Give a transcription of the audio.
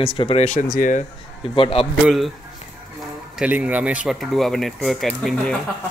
Preparations here. We've got Abdul telling Ramesh what to do, our network admin here.